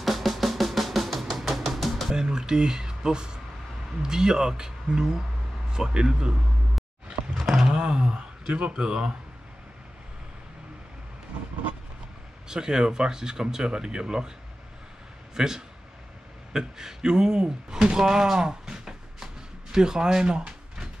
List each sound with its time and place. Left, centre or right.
0.0 s drum: centre
2.1 s speech: centre
7.3 s a sound: centre
7.6 s a sound: centre
12.4 s speech: centre
15.3 s speech: centre